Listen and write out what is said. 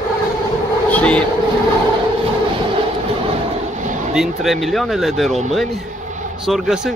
Și dintre milioanele de români s-or găsi.